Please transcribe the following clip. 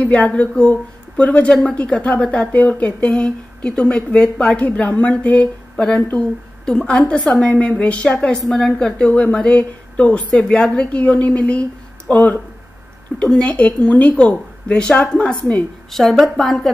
व्याघ्र को पूर्व जन्म की कथा बताते और कहते हैं कि तुम एक वेदपाठी ब्राह्मण थे, परंतु तुम अंत समय में वेश्या का स्मरण करते हुए मरे तो उससे व्याघ्र की योनि मिली और तुमने एक मुनि को वैशाख मास में शरबत पान।